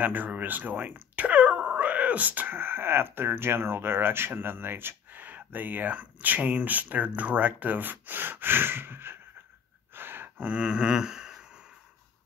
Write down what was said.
Andrew is going, terrorist, at their general direction, and they changed their directive. Mm-hmm.